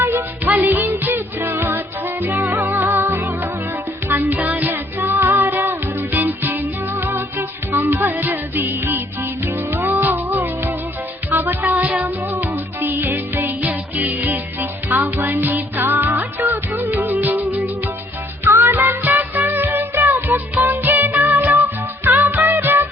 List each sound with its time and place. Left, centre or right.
0.0 s music: right